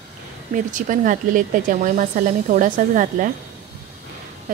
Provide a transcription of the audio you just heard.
मिरची पण घातलेली आहेत, त्याच्यामुळे मसाला मी थोडासाच घातला आहे.